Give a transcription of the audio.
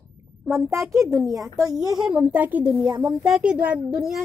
ममता की दुनिया। तो ये है ममता की दुनिया। ममता की दुनिया।